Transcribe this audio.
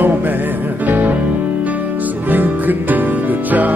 Man, so you can do the job.